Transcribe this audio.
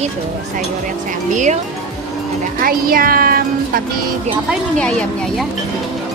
Itu sayur yang saya ambil. Ada ayam, tapi diapain ini ayamnya ya?